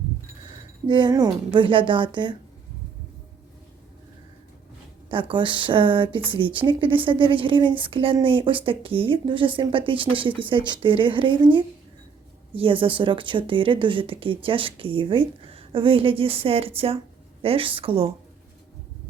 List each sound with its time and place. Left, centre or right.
0.9 s speech: centre
5.1 s speech: right
12.5 s speech: right